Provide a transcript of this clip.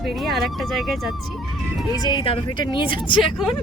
বেরিয়ে আর একটা জায়গায় যাচ্ছি। এই যে এই দাদাভাইটা নিয়ে যাচ্ছি এখন।